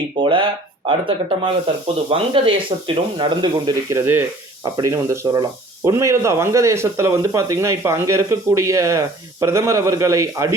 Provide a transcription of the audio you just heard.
போல அடுத்த கட்டமாக தற்போது வங்கதேசத்திலும் நடந்து கொண்டிருக்கிறது அப்படின்னு வந்து சொல்லலாம். உண்மையில தான் வங்கதேசத்துல வந்து பார்த்தீங்கன்னா இப்ப அங்க இருக்கக்கூடிய பிரதமர் அவர்களை